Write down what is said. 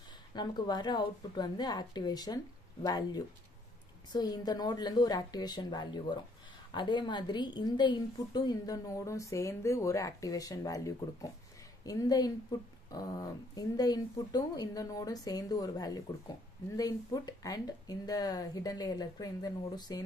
நமக்கு வர அவுட்புட் வந்து activation value. So இந்த நோட்லேருந்து ஒரு ஆக்டிவேஷன் வேல்யூ வரும். அதே மாதிரி இந்த இன்புட்டும் இந்த நோடும் சேர்ந்து ஒரு ஆக்டிவேஷன் வேல்யூ கொடுக்கும். இந்த இன்புட்டும் இந்த நோடும் சேர்ந்து ஒரு வேல்யூ கொடுக்கும். இந்த இன்புட் அண்ட் இந்த ஹிடன் லேயர்ல இருக்கிற இந்த நோடும் சேர்ந்து.